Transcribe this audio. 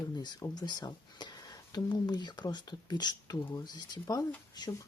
Вниз, обвисав. Тому ми їх просто більш туго застібали, щоб